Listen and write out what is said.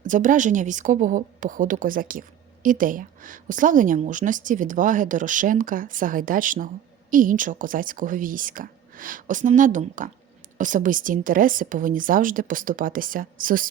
Зображення військового походу козаків. Ідея: уславлення мужності, відваги Дорошенка, Сагайдачного і іншого козацького війська. Основна думка: особисті інтереси повинні завжди поступатися.